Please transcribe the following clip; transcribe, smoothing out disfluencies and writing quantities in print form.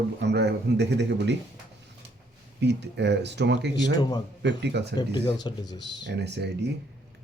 আমরা এখন দেখে দেখে বলি। স্টোমাকে কি হয়? Stomach. Peptic ulcer. Peptic ulcer disease. NSAID.